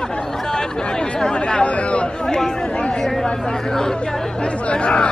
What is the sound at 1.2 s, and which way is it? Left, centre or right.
Chatter, left.